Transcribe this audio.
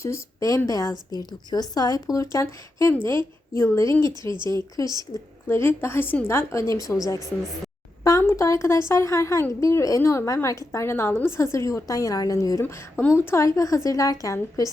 Bembeyaz bir dokuya sahip olurken hem de yılların getireceği kırışıklıkları daha şimdiden önlemiş olacaksınız. Ben burada arkadaşlar herhangi bir normal marketlerden aldığımız hazır yoğurttan yararlanıyorum. Ama bu tarifi hazırlarken